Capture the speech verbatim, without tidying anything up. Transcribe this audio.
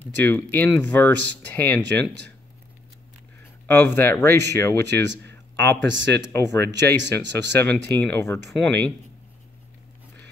Do inverse tangent of that ratio, which is opposite over adjacent, so seventeen over twenty.